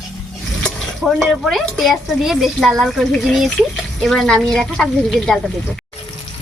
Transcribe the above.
ফোড়নের উপরে পেঁয়াজটা দিয়ে বেশ লাল লাল করে ভেজে নিয়েছি। এবার নামিয়ে রাখা কাঁচা বীজের ডালটা দেবো।